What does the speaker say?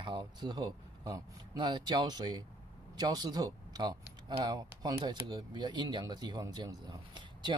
好之后啊，那浇水浇湿透啊，放在这个比较阴凉的地方这样子啊，这样。